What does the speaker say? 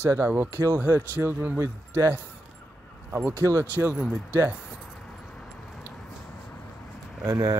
Said, I will kill her children with death. I will kill her children with death. And